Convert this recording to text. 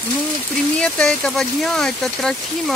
Ну, примета этого дня — это Трофимов.